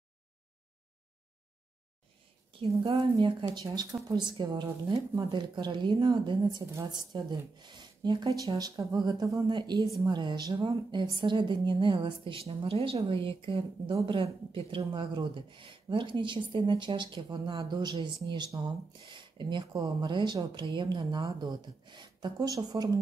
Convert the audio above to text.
Кінга, м'яка чашка, польський виробник, модель Кароліна 1121. М'яка чашка виготовлена із мережева, всередині нееластичне мережево, яке добре підтримує груди. Верхня частина чашки, вона дуже з ніжного м'якого мережева, приємна на дотик. Також оформлена.